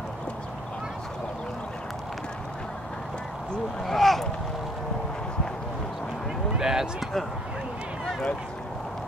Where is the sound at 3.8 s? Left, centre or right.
Centre.